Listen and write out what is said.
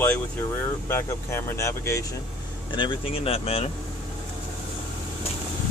With your rear backup camera, navigation, and everything in that manner.